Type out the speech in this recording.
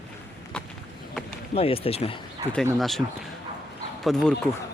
No i jesteśmy tutaj na naszym podwórku.